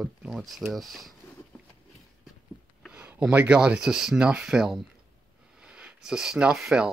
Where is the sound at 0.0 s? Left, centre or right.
Centre.